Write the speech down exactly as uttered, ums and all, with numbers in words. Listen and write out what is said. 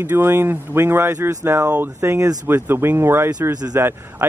Doing wing risers. Now the thing is with the wing risers is that I